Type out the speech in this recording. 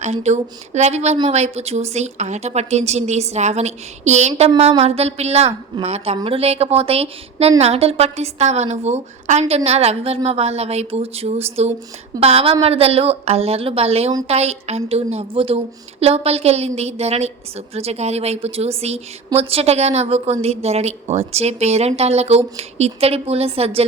అంటూ రవివర్మ వైపు చూసి ఆట పట్టించింది శ్రావణి. ఏంటమ్మా మరదలు పిల్ల, మా తమ్ముడు లేకపోతే నన్ను ఆటలు పట్టిస్తావా నువ్వు అంటున్న రవివర్మ వాళ్ళ వైపు చూస్తూ బావా మరదళ్ళు అల్లర్లు భలే ఉంటాయి అంటూ నవ్వుతూ లోపలికెళ్ళింది ధరణి. సుప్రజ గారి వైపు చూసి ముచ్చటగా నవ్వుకుంది ధరణి. వచ్చే పేరెంటాళ్లకు ఇత్తడి పూల సజ్జలు.